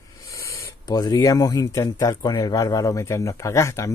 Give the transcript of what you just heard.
Podríamos intentar con el bárbaro meternos para acá.